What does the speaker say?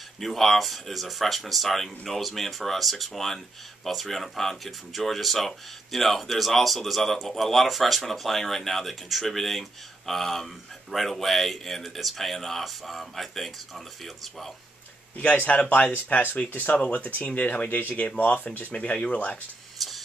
Newhoff is a freshman starting nose man for us, 6'1", about 300-pound kid from Georgia. So, you know, there's a lot of freshmen are playing right now. They're contributing right away, and it's paying off, I think, on the field as well. You guys had a bye this past week. Just talk about what the team did, how many days you gave them off, and just maybe how you relaxed.